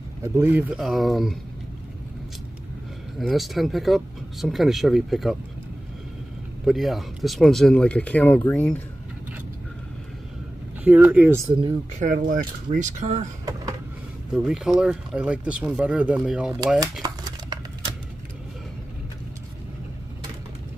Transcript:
I believe an S10 pickup, some kind of Chevy pickup. But yeah, this one's in like a camo green. Here is the new Cadillac race car, the recolor. I like this one better than the all black.